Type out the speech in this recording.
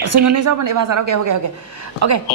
Sing ngene sapa nek pasar? Oke.